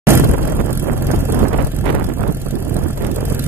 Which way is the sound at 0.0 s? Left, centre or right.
Right.